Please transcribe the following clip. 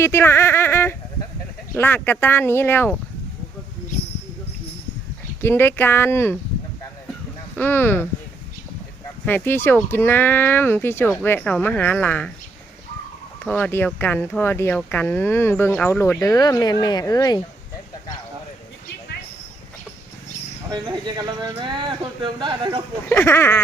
ติละอ่ะอ่ะอ่ะ ลากกระต้านนี้แล้ว กินด้วยกัน ให้พี่โชคกินน้ำพี่โชคแวะเขามาหาหลา พ่อเดียวกัน พ่อเดียวกัน เบิ่งเอาโหลดเด้อแม่แม่เอ้ย เอาให้แม่เจอกันแล้วแม่แม่เพิ่มเติมได้นะครับผม